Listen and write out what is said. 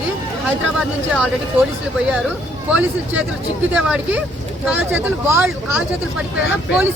హైదరాబాద్ నుంచి ఆల్రెడీ పోలీసులు పోయారు. పోలీసుల చేతులు చిక్కితే వాడికి కాలు చేతులు పడిపోయేలా పోలీసు.